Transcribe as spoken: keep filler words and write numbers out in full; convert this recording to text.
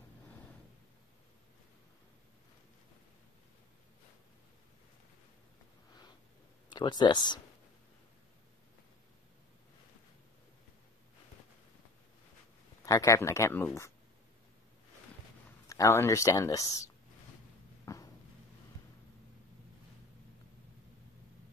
So what's this? Hi, Captain, I can't move. I don't understand this.